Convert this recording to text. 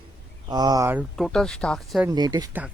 আর total structure, নেটের।